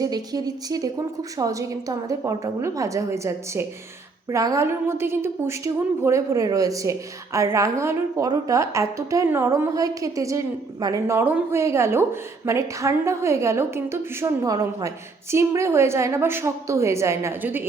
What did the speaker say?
দেখিয়ে দিচ্ছি, দেখুন খুব সহজে কিন্তু আমাদের পরোটাগুলো ভাজা হয়ে যাচ্ছে। রাঙা আলুর মধ্যে কিন্তু পুষ্টিগুণ ভরে ভরে রয়েছে। আর রাঙা আলুর পরোটা এতটাই নরম হয় খেতে যে মানে নরম হয়ে গেলেও, মানে ঠান্ডা হয়ে গেলেও কিন্তু ভীষণ নরম হয়, চিমড়ে হয়ে যায় না বা শক্ত হয়ে যায় না। যদি।